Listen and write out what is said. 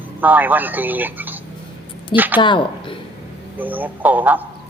น้อยวันที่ 29 29 เนาะ